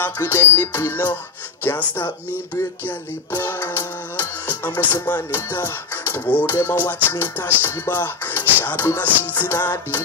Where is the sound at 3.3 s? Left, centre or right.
Left.